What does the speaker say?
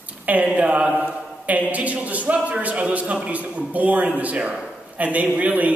And digital disruptors are those companies that were born in this era. And they really